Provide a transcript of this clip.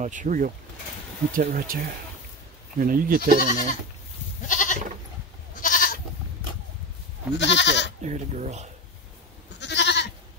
Here we go. Get that right there. Here, now you get that in there. You can get that. There the girl.